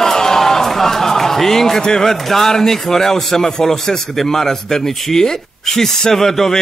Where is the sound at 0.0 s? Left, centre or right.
Centre.